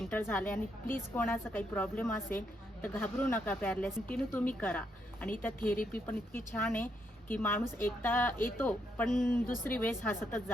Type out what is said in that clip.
Centre झाले आणि please कोणाचा काही प्रॉब्लेम असेल तर घाबरू नका, पॅरालिसिस कंटिन्यू तुम्ही करा. आणि इथं थेरपी पण इतकी छान आहे की माणूस एकदा येतो पण दुसरी वेळेस हसतच.